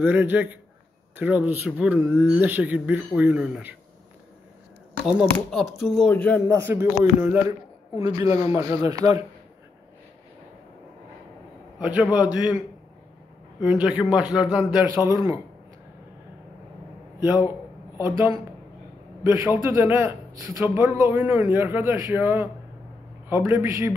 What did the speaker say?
Verecek. Trabzonspor ne şekil bir oyun oynar. Ama bu Abdullah Hoca nasıl bir oyun oynar onu bilemem arkadaşlar. Acaba diyeyim önceki maçlardan ders alır mı? Ya adam 5-6 tane stoperle oyun oynuyor arkadaş ya. Hable bir şey.